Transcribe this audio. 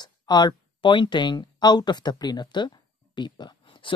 are pointing out of the plane of the paper. So